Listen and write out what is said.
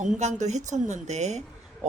건강도 해쳤는데.